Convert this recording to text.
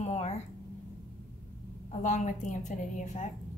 More, along with the infinity effect.